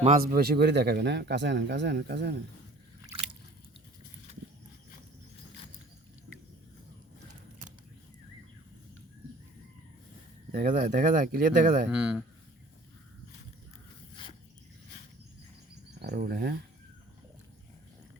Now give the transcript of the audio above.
মাছ বেশি করে দেখাবে না, কাছে আনেন, কাছে আনেন, কাছে আনেন। দেখা যায়, দেখা যায়, ক্লিয়ার দেখা যায়। হুম। আর উড়ে, হ্যাঁ।